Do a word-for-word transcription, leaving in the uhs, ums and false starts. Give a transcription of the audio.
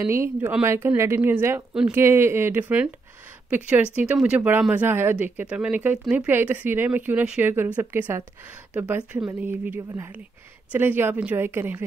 यानी जो American red Indians हैं, उनके डिफरेंट पिक्चर्स थी। तो मुझे बड़ा मज़ा आया देख के। तो मैंने कहा, इतनी प्यारी तस्वीरें, मैं क्यों ना शेयर करूँ सबके साथ। तो बस फिर मैंने ये वीडियो बना ली। चलें जी, आप इंजॉय करें फिर।